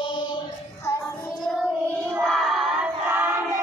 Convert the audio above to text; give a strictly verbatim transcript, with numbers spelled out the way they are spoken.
ಹಸಿರು.